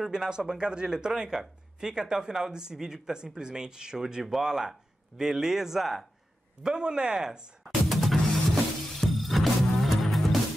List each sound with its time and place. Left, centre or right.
0.0 s speech: centre
7.6 s music: centre